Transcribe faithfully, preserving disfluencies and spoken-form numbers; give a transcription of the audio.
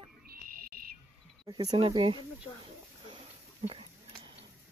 He's gonna be. Okay.